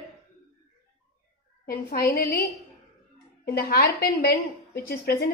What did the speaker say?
And finally, in the hairpin bend which is present